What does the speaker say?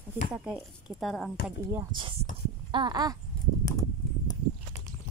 Kita kay kita ra ang tag-iya. Ah.